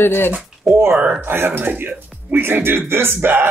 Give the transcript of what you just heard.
It in. Or I have an idea. We can do this bat.